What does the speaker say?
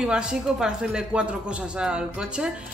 Básico para hacerle cuatro cosas al coche.